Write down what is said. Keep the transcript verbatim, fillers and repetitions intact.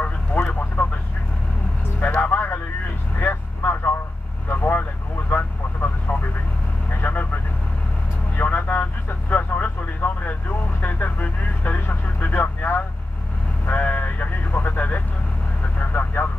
De bois, il a passé par-dessus. Ben, la mère, elle a eu un stress majeur de voir la grosse vanne qui passait par-dessus son bébé. Elle n'est jamais revenue. Et on a entendu cette situation-là sur les ondes radio. J'étais intervenu, j'étais allé chercher le bébé orignal. Il n'y a rien que j'ai pas fait avec, là. Quand je le regarde,